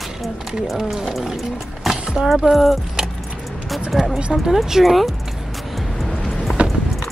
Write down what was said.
At the Starbucks. About to grab me something to drink.